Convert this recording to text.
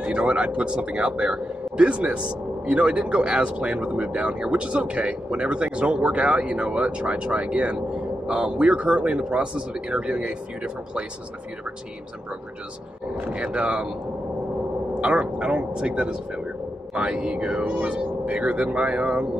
You know what? I'd put something out there. Business, you know, it didn't go as planned with the move down here, which is okay. Whenever things don't work out, you know what? Try, try again. We are currently in the process of interviewing a few different places and a few different teams and brokerages. And I don't know. I don't take that as a failure. My ego was bigger than my